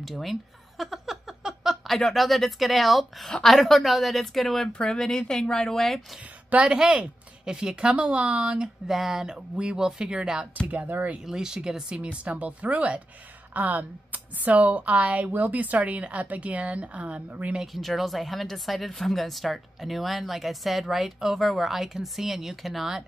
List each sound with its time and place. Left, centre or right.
0.0 s a sound: centre
2.0 s speech: centre
6.5 s speech: centre
8.8 s speech: centre
10.7 s speech: right
11.2 s speech: centre
12.0 s speech: right
17.7 s speech: centre